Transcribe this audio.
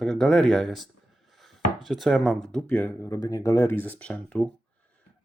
Taka galeria jest. Wiecie co ja mam w dupie? Robienie galerii ze sprzętu.